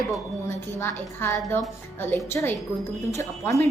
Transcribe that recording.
बघून किंवा एखादं लेक्चर ऐकून तुम्ही तुमची अपॉइंटमेंट.